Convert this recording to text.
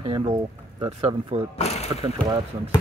Handle that 7-foot potential absence?